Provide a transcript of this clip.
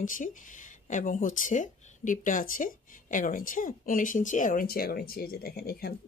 ইঞ্চি এবং হচ্ছে ডিপটা আছে 11 ইঞ্চি। হ্যাঁ, 19 ইঞ্চি, 11 ইঞ্চি, 11 ইঞ্চি। এই যে দেখেন এখান।